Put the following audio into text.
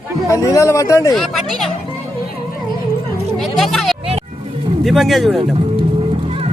ఆ నీళ్ళలో పట్టండి. దీపంగా చూడండి.